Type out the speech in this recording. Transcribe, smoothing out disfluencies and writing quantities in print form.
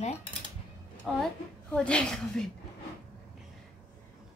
है और हो जाएगा फिर।